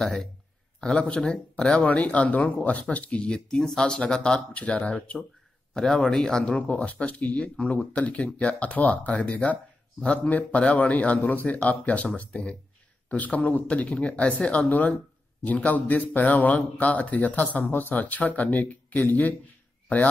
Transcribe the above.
है। अगला क्वेश्चन है, पर्यावरणीय आंदोलन को स्पष्ट कीजिए। 3 साल से लगातार पूछा जा रहा है बच्चों, पर्यावरणीय आंदोलन को स्पष्ट कीजिए। हम लोग उत्तर लिखेंगे क्या अथवा कह देगा भारत में पर्यावरणीय आंदोलन से आप क्या समझते हैं, तो इसका हम लोग उत्तर लिखेंगे, ऐसे आंदोलन जिनका उद्देश्य पर्यावरण का यथासंभव संरक्षण करने के लिए प्रयास।